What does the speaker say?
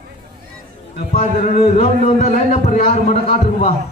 எப்பா இந்த ரெண்டு கிரவுண்ட்ல வந்து லைன் நம்பர் யாரு மட்டும் காட்டுங்கப்பா.